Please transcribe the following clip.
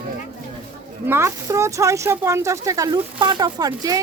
মাত্র 650 টাকা, লুটপাট অফার। যে।